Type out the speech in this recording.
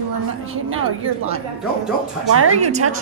No, you're lying. Don't touch me. Why are you touching?